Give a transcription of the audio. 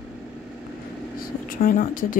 So try not to do